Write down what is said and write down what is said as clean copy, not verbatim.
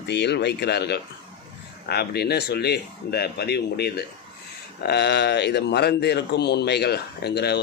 மத்தியில் வைக்கிறார்கள் அப்படின்னு சொல்லி இந்த பதிவு முடியுது. இதை மறந்து இருக்கும் உண்மைகள் என்கிற.